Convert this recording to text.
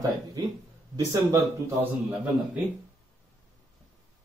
ಇದ್ದೀವಿ ಡಿಸೆಂಬರ್ 2011 ಅಲ್ಲಿ.